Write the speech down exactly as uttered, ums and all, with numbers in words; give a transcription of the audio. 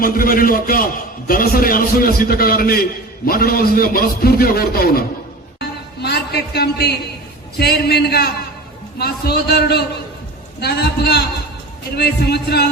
మంత్రివర్యులు అక్క దనసరి అనసూయ సీతక్క గారిని మాట్లాడవలసిందిగా మనస్ఫూర్తిగా కోరుతా ఉన్నా. Market committee chairman గా మా సోదరుడు దాదాపుగా ఇరవై సంవత్సరాల.